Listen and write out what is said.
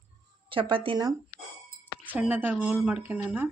ಚಪಾತಿನ ಸಣ್ಣದಾಗಿ ರೋಲ್ ಮಾಡ್ಕೊಳೋಣ.